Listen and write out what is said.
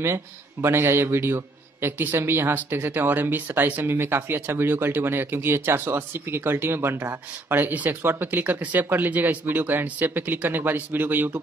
में बनेगा ये वीडियो। 31 MB यहाँ से देख सकते हैं और MB 27 MB में काफ़ी अच्छा वीडियो क्वालिटी बनेगा, क्योंकि ये 480p की क्वालिटी में बन रहा है। और इस एक्सपोर्ट पर क्लिक करके सेव कर लीजिएगा इस वीडियो को। एंड सेव पे क्लिक करने के बाद इस वीडियो को यूट्यूब।